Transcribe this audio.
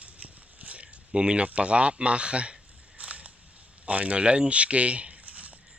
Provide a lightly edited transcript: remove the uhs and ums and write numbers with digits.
Muss mich noch parat machen, euch noch Lunch geben.